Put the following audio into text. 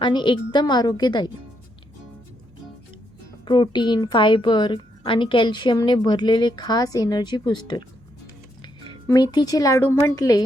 आणि एकदम आरोग्यदायी. प्रोटीन, फायबर आणि कॅल्शियमने भरलेले खास एनर्जी बूस्टर. मेथीचे लाडू म्हटले.